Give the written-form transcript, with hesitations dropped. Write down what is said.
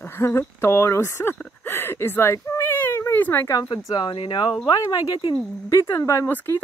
Taurus is like, where is my comfort zone, you know? Why am I getting bitten by mosquitoes?